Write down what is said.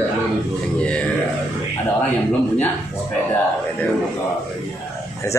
Iya. Ada orang yang belum punya sepeda. Sepeda. Motor. Iya.